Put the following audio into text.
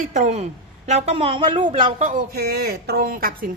ตรง เราก็มองว่ารูปเราก็โอเค ตรงกับสิน